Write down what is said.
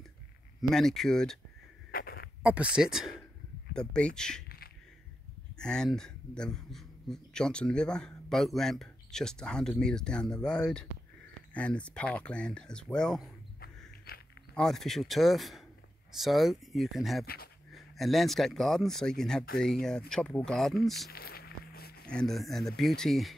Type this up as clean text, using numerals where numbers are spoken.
Manicured opposite the beach and the Johnstone River, boat ramp just 100 meters down the road, and it's parkland as well. Artificial turf, so you can have, and landscape gardens, so you can have the tropical gardens and the beauty.